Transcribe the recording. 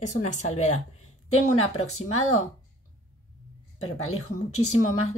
Es una salvedad. Tengo un aproximado, pero me alejo muchísimo más.